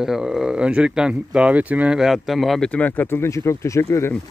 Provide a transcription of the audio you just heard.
Öncelikle davetime veyahut da muhabbetime katıldığın için çok teşekkür ederim.